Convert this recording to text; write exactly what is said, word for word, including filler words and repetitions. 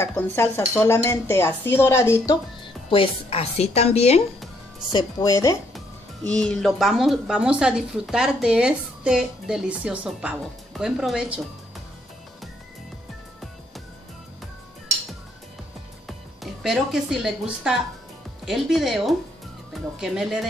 Con salsa solamente así doradito, pues así también se puede. Y lo vamos, vamos a disfrutar de este delicioso pavo. Buen provecho. Espero que si les gusta el video, espero que me le den.